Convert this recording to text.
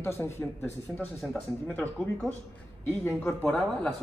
De 660 centímetros cúbicos y ya incorporaba la